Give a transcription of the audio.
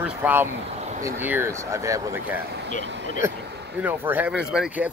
First problem in years I've had with a cat. Yeah, I got you. You know, for having as many cats.